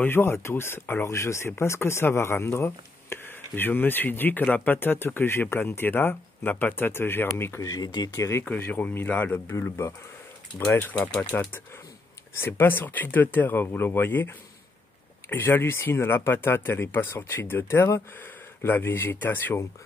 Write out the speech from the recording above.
Bonjour à tous, alors je sais pas ce que ça va rendre. Je me suis dit que la patate que j'ai plantée là, la patate germée que j'ai déterrée, que j'ai remis là, le bulbe, bref, la patate, c'est pas sorti de terre, vous le voyez. J'hallucine, la patate, elle est pas sortie de terre, la végétation.